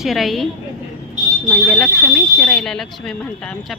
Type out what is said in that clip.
शिराई म्हणजे लक्ष्मी, शिराईला लक्ष्मी म्हणतात आमच्या.